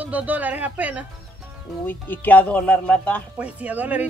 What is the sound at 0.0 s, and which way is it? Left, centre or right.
A woman's voice, centre.